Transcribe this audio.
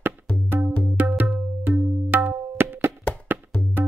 (no speech)